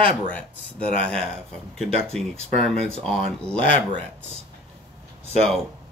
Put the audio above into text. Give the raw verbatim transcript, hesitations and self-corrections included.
Lab rats that I have. I'm conducting experiments on lab rats. So